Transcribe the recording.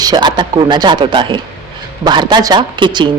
आता कोणाच्या हातात आहे, भारताच्या की चीन?